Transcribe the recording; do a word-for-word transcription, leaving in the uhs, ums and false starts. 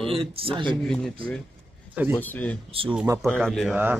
Yo fèk vini tou, wi. Ebyen, so m ap pran kamera.